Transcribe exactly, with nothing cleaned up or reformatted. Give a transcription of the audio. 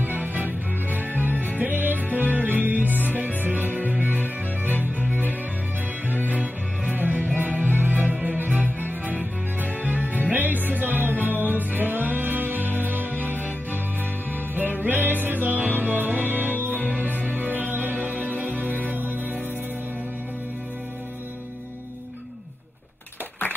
Dame Pearly Spencer. The race is almost run. The race is almost run.